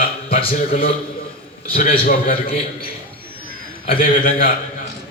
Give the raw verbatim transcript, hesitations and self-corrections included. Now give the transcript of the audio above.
పరిశీలకులు సురేష్ బాబు గారికి, అదేవిధంగా.